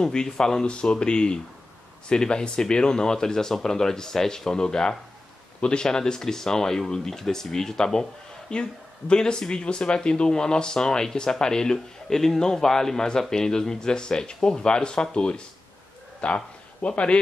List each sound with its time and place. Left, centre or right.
0.0 s speech: centre